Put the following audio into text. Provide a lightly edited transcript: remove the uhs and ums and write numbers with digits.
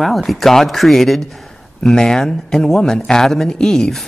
God created man and woman, Adam and Eve.